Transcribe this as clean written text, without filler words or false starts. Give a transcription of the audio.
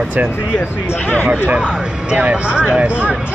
Hard 10. Yeah, hard 10. Nice, nice.